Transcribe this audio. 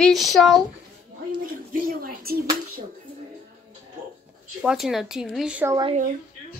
Show. Why are you making a video on a TV show? Watching a TV show right here.